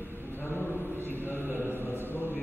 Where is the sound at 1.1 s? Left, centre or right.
Left.